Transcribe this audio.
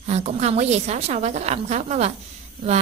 Cũng không có gì khác so với các âm khác mấy bạn. Và.